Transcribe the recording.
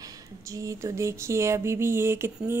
जी। तो देखिए अभी भी ये कितनी